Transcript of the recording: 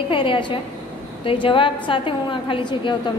દેખાઈ રહ્યા છે, તો એ જવાબ સાથે હું આ ખાલી જગ્યાઓ તમને.